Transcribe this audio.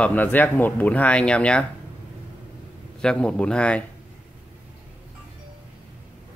Phẩm là Z142 anh em nhé. Z142.